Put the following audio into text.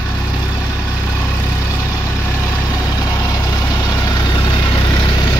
(no speech)